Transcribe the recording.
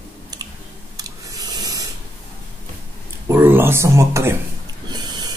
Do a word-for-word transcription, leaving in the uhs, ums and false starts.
உல்லாச மக்களே.